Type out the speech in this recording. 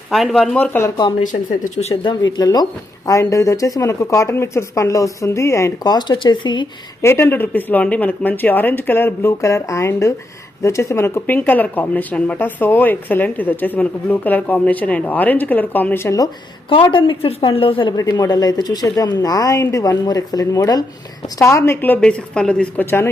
And one more colour combinations అయితే చూసేద్దాం వీటిలలో. And ఇది వచ్చేసి మనకు కాటన్ మిక్స్డ్ స్పన్లో వస్తుంది. అండ్ కాస్ట్ వచ్చేసి 800 రూపీస్లో అండి. మనకు మంచి orange colour, blue colour and ఇది వచ్చేసి మనకు pink colour combination అనమాట. So excellent. ఇది వచ్చేసి మనకు blue colour combination and orange colour కాంబినేషన్లో కాటన్ మిక్స్డ్ స్పన్లో సెలబ్రిటీ మోడల్ అయితే చూసేద్దాం. And one more excellent model, star నెక్లో basic స్పన్లో తీసుకొచ్చాను.